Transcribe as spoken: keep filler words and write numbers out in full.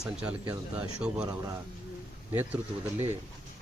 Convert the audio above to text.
ಸಂಚಾಲಕಿಯಾದಂಥ ಶೋಭಾರವರ ನೇತೃತ್ವದಲ್ಲಿ.